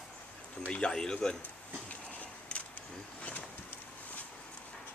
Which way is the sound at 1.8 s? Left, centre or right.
Left.